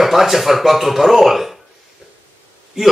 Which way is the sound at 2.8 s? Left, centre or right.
Centre.